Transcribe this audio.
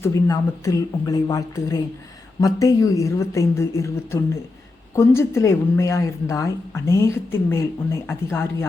கிறிஸ்துவின் நாமத்தில் உங்களை வாழ்த்துகிறேன். மத்தேயு 25:21. கொஞ்சத்திலே உண்மையாயிருந்தாய், அநேகத்தின் மேல் உன்னை அதிகாரியாக.